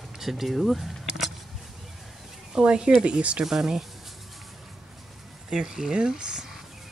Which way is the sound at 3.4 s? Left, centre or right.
Centre.